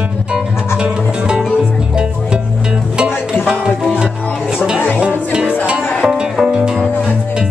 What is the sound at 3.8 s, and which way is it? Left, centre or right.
Music, centre.